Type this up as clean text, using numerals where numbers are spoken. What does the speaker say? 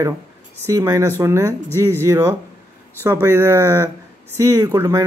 C minus 1, G 0. So அப்போ இதை C equal to minus.